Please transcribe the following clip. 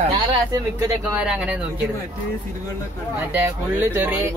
ഞങ്ങളുടെ ക്ലാസ്സിൽ മിക്ക ചെക്കന്മാരും അങ്ങനെ നോക്കിയിരുന്നു. മറ്റേ ഫുള്ള് ചെറിയ.